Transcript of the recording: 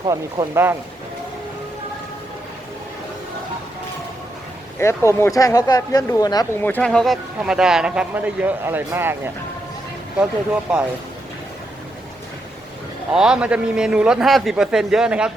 พอมีคนบ้าง เอฟโปรโมชั่นเขาก็เพื่อนดูนะ โปรโมชั่นเขาก็ธรรมดานะครับ ไม่ได้เยอะอะไรมากเนี่ย ก็ทั่วๆไป อ๋อ มันจะมีเมนูลด 50%เยอะนะครับ